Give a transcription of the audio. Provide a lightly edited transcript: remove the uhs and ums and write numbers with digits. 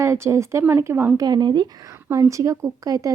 చేస్తే మనకి వంకాయ అనేది మంచిగా కుక్ అయితే.